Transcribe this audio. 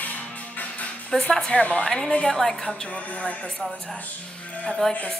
But it's not terrible. I need to get like comfortable being like this all the time. I feel like this